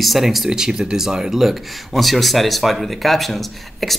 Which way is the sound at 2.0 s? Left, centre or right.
Centre.